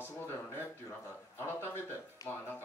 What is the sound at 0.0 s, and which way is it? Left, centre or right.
Speech, left.